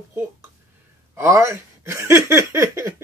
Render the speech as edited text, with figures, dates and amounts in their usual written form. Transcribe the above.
Hook. All right.